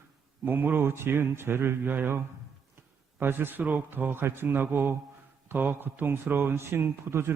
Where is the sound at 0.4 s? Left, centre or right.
Right.